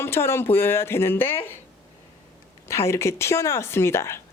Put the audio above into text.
처럼 보여야 되는데 다 이렇게 튀어나왔습니다.